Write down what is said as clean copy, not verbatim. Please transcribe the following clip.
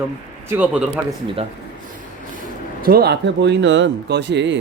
좀 찍어 보도록 하겠습니다. 저 앞에 보이는 것이